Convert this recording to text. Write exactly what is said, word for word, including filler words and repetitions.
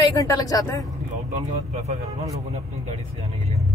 एक घंटा लग जाता है। लॉकडाउन के बाद प्रेफर करना लोगों ने अपनी गाड़ी से जाने के लिए।